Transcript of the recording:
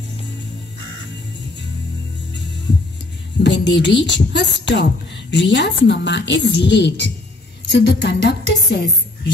When they reach her stop, Riya's mama is late. So the conductor says,